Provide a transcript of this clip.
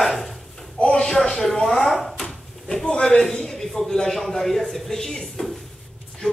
On cherche loin, et pour revenir, il faut que la jambe derrière se fléchisse. Je